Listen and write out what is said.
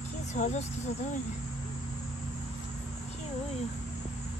के छ जस्तो छ त हौ यहाँ? के हो यो?